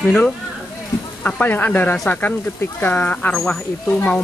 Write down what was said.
Minul, apa yang Anda rasakan ketika arwah itu mau